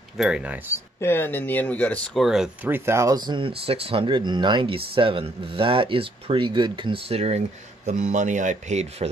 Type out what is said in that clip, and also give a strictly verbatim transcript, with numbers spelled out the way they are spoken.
Very nice. And in the end, we got a score of three thousand six hundred ninety-seven. That is pretty good considering the money I paid for